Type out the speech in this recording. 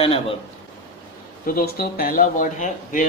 Whenever. तो दोस्तों पहला वर्ड है।